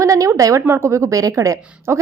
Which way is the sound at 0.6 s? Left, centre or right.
Right.